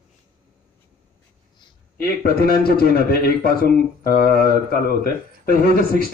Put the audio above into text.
ही एक प्रथिनांची चेन आहे, एक पासून चालू होते. तर हे जे 60